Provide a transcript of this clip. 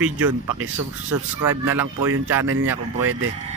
Pigeon. Paki-subscribe na lang po yung channel niya kung pwede.